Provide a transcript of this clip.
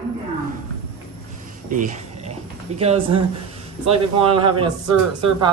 Because it's like they plan on having a surpass.